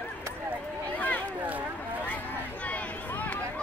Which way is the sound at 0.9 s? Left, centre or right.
Left.